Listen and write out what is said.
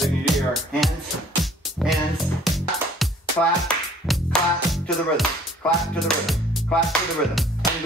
You do your hands, hands, clap, clap to the rhythm, clap to the rhythm, clap to the rhythm. And